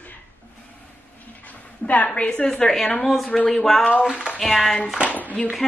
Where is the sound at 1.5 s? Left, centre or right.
Left.